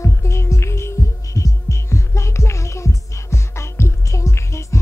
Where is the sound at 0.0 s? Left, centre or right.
Left.